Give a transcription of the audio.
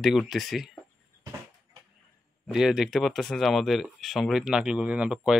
দিকে উঠতেছি, দিয়ে দেখতে পাচ্ছেন যে আমাদের সংগৃহীত নারকেলগুলো আমরা কয়েক।